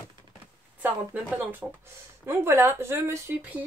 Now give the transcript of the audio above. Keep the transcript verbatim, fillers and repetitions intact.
Ça rentre même pas dans le champ. Donc voilà, je me suis pris.